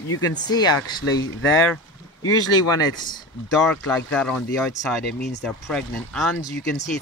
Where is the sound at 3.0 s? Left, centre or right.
Centre.